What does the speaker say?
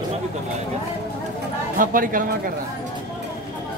हाँ, परिक्रमा कर रहा है।